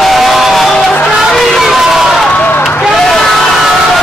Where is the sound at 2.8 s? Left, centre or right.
Centre.